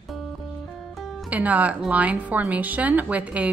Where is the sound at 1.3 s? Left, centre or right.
Centre.